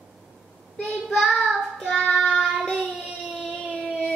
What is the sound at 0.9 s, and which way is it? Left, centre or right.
Child singing, centre.